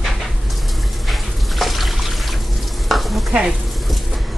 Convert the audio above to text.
Okay.